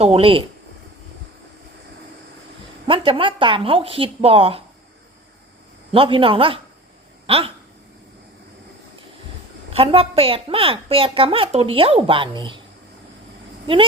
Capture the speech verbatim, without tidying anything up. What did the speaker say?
ตัวเลข มันจะมาตามเฮาคิดบอ เนาะพี่น้องเนาะ อ่ะ คันว่าแปดมากแปดกับมาตัวเดียวบานนี้ อยู่ใน